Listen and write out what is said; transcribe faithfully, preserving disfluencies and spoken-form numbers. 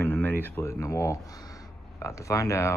The mini split in the wall. About to find out.